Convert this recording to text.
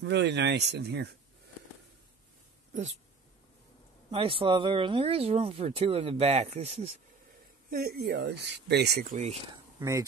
Really nice in here. This nice leather, and there is room for two in the back. This is, you know, it's basically made.